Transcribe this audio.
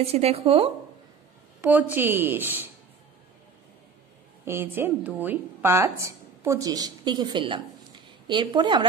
দেখো 25, এই যে 2 5 25 লিখে ফেললাম। এরপরে আমরা